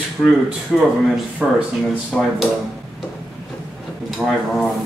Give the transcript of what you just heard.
Screw two of them in first and then slide the driver on.